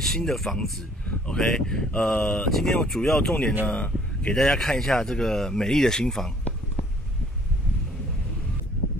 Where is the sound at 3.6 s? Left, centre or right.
Left.